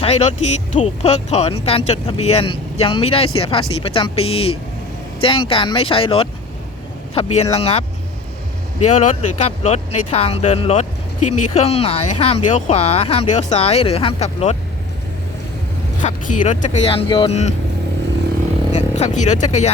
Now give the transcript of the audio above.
ช้รถที่ถูกเพิกถอนการจดทะเบียนยังไม่ได้เสียภาษีประจำปี แจ้งการไม่ใช้รถ ทะเบียนระงับ เลี้ยวรถหรือกลับรถในทางเดินรถที่มีเครื่องหมายห้ามเลี้ยวขวา ห้ามเลี้ยวซ้าย หรือห้ามกลับรถ ขับขี่รถจักรยานยนต์ เนี่ยขับขี่รถจักรยาน